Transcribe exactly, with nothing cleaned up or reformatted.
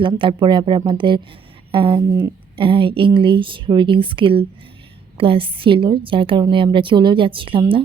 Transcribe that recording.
তারপরে আবার আমাদের English reading skill class ছিল, যার কারণে আমরা চলেও যাচ্ছিলাম না।